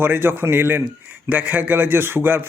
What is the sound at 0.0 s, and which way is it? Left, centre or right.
A man's voice, right.